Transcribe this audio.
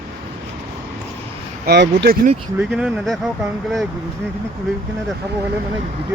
গোটেইখিনি খুলি কিনে নেদেখাওঁ, কাৰণ কেলৈ গোটেইখিনি খুলি কিনে দেখাব হ'লে মানে ভিডিঅ'।